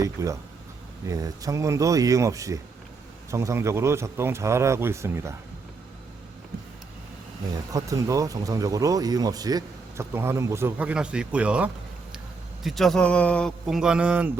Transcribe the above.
있고요. 예, 창문도 이음 없이 정상적으로 작동 잘하고 있습니다. 예, 커튼도 정상적으로 이음 없이 작동하는 모습 확인할 수 있고요. 뒷좌석 공간은